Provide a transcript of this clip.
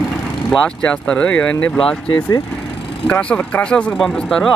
Blast చేస్తారు. ఇవన్నీ blast చేసి క్రషర్స్కి పంపిస్తారు.